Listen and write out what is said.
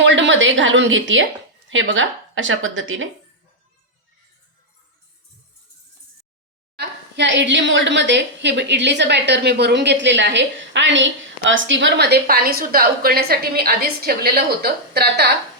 मोल्डमध्ये घालून घेतेय. हे बघा, अशा पद्धतीने ह्या इडली मोल्डमध्ये हे इडलीचं बॅटर मी भरून घेतलेलं आहे आणि स्टीमरमध्ये पाणीसुद्धा उकळण्यासाठी मी आधीच ठेवलेलं होतं. तर आता